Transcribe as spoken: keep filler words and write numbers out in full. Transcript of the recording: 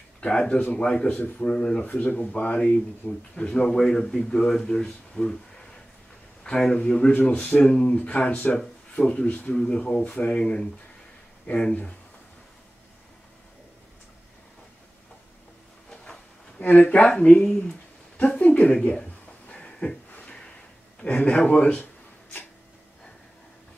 God doesn't like us if we're in a physical body. We, there's no way to be good. There's we're kind of the original sin concept filters through the whole thing, and and and it got me to thinking again. And that was,